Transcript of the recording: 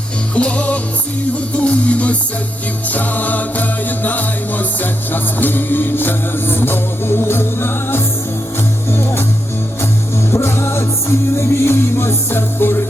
Хлопці, гуртуймося, дівчата, єднаймося, час кличе знову нас. Праці не біймося, боротьби.